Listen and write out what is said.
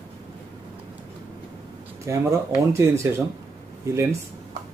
camera on ചെയ്തതിന് ശേഷം ഈ ലെൻസ്